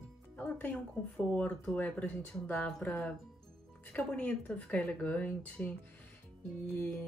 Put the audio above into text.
Ela tem um conforto, é pra gente andar, pra ficar bonita, ficar elegante. E